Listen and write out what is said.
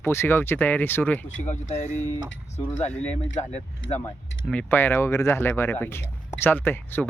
पुसेगावची तयारी सुरू आहे. पुसेगावची तयारी सुरू झालेली आहे, म्हणजे झाल्यात जमाय. मी पायरा वगैरे झालाय बऱ्यापैकी. चालतंय. शुभ.